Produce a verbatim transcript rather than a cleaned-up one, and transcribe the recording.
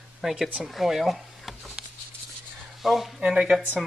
I get some oil. Oh, and I got some